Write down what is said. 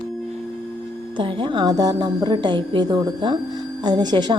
താഴെ Aadhaar number type ചെയ്ത് കൊടുക്കുക. അതിനുശേഷം.